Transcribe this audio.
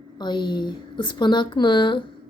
Ay, ıspanak mı?